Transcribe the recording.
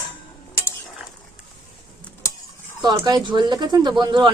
তরকারি ঝোল দেখেছেন তো বন্ধুরা?